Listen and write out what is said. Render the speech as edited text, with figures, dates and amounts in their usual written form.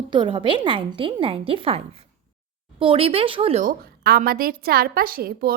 উত্তর হবে 1995। পরিবেশ হলো আমাদের চারপাশে।